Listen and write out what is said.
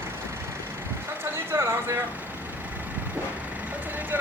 천천히 일자로 나오세요. 천천히 일자로.